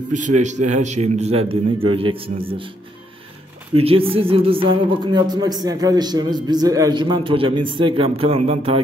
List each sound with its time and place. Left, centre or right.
0.4 s speech: right
3.7 s speech: right